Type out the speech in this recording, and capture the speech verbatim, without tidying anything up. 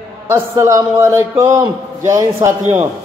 अस्सलामुअलैकुम, जय हिंद साथियों।